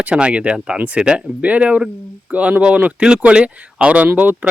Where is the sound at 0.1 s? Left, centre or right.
Right.